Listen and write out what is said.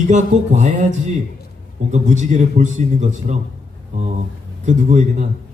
비가 꼭 와야지 뭔가 무지개를 볼 수 있는 것처럼 그 누구에게나.